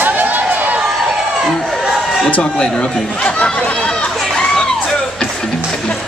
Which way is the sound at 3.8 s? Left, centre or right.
Left.